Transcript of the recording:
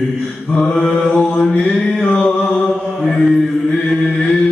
Αἰωνία.